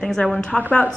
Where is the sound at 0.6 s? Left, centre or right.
Left.